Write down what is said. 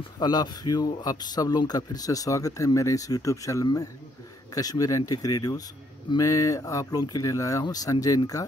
All of you, आप सब लोगों का फिर से स्वागत है मेरे इस यूट्यूब चैनल में कश्मीर एंटीक रेडियोज़। मैं आप लोगों के लिए लाया हूँ संजय का।